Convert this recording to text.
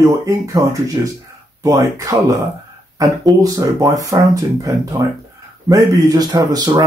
Your ink cartridges by colour and also by fountain pen type. Maybe you just have a